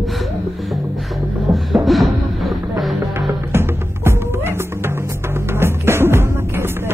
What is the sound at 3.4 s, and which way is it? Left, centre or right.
Music, right.